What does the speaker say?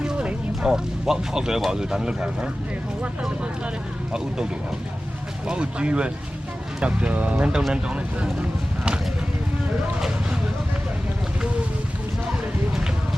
အော်ဝက်ခေါက်ဆွဲပါဆိုဒါနဲ့လောက်ထားနော်။ဝက်ဥတုတ်တော့ပါ။ဝက်ဥကြီးပဲ ကြောက်တော့ နန်းတုံနန်းတုံနဲ့။ ဟုတ်တယ်။